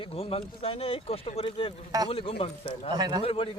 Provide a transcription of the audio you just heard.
ঘুম ভাঙতে চায় না, এই কষ্ট করে যে ঘুমলে ঘুম ভাঙতে চায় না, ঘুমের বড়ি।